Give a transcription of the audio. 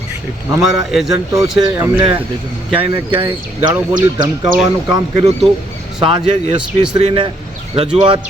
અમારા એજન્ટો છે એમને ક્યાંય ને ક્યાંય ગાળો બોલી ધમકાવવાનું કામ કર્યું હતું. સાંજે એસપી શ્રીને રજૂઆત.